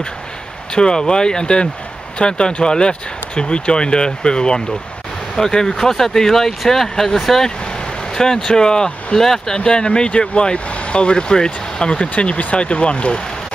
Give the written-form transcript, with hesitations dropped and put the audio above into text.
To our right and then turn down to our left to rejoin the River Wandle. Okay, we cross at these lights here, as I said, turn to our left and then immediate right over the bridge, and we continue beside the Wandle.